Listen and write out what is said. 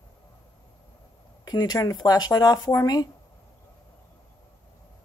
Can you turn the flashlight off for me?